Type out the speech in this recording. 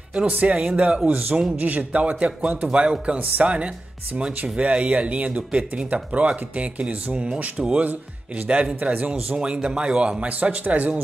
Eu não sei ainda o zoom digital até quanto vai alcançar, né? Se mantiver aí a linha do P30 Pro, que tem aquele zoom monstruoso, eles devem trazer um zoom ainda maior, mas só de trazer um